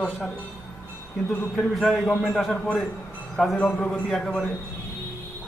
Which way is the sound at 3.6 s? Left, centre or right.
Centre.